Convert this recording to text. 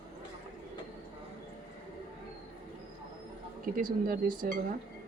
किती सुंदर दिसतोय बघा.